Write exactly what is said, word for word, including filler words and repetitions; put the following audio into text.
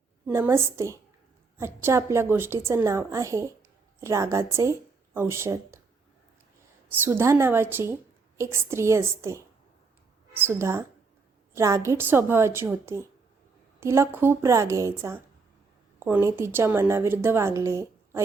नमस्ते. आजच्या आपल्या गोष्टीचं नाव आहे रागाचे औषध. सुधा नावाची एक स्त्री असते. सुधा रागीट स्वभावाची होती. तिला खूप राग यायचा. कोणी तिच्या मनाविरुद्ध वागले.